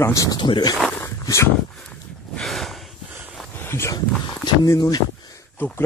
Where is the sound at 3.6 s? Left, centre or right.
Left.